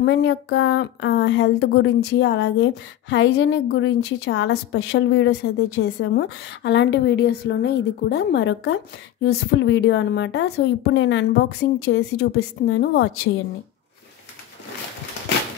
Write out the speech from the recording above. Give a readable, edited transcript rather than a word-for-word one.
Women యొక్క health గురించి అలాగే హైజెనిక్ గురించి చాలా స్పెషల్ వీడియోస్ అయితే చేసాము. అలాంటి వీడియోస్లోనే ఇది కూడా మరొక యూస్ఫుల్ వీడియో అనమాట. సో ఇప్పుడు నేను అన్బాక్సింగ్ చేసి చూపిస్తున్నాను, వాచ్ చేయండి.